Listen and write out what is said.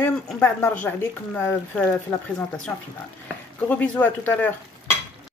ومن بعد نرجع لكم في la présentation finale. Gros bisous, à tout à l'heure.